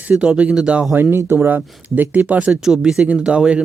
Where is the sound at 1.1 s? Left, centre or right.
Right.